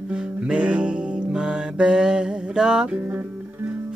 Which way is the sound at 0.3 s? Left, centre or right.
Centre.